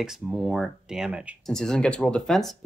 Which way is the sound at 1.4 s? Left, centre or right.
Centre.